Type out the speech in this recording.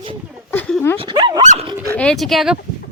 हं? ए चिक्या गप.